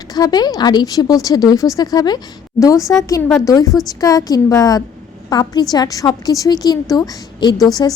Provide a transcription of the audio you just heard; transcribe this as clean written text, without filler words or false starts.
খাবে, আর ইপসি বলছে দই ফুচকা খাবে। দোসা কিংবা দই ফুচকা কিংবা পাপড়ি চাট সব কিছুই কিন্তু এই দোসা।